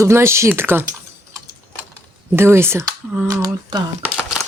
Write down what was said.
Зубна щітка. Дивися. А, вот так.